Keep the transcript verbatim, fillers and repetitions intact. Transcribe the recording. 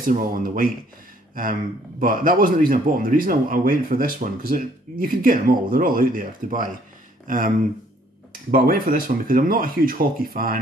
Them all in the white. Um, but that wasn't the reason I bought them. The reason I, I went for this one, because you could get them all, they're all out there to buy. Um, but I went for this one because I'm not a huge hockey fan.